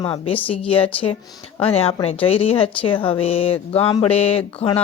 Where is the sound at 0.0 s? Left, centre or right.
Left.